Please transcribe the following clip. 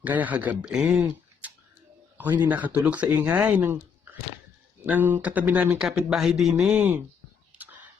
Gaya kagabi. Ako hindi nakatulog sa ingay ng katabi namin kapitbahay din eh.